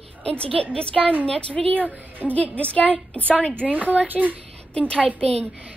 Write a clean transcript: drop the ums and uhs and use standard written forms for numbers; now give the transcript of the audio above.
And to get this guy in the next video, and to get this guy in Sonic Dream Collection, then type in